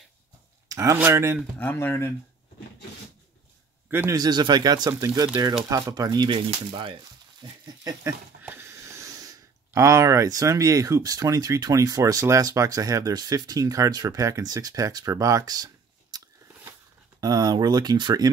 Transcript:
I'm learning. I'm learning. Good news is if I got something good there, it'll pop up on eBay and you can buy it. All right, so NBA Hoops 23-24. It's the last box I have. There's 15 cards per pack and 6 packs per box. We're looking for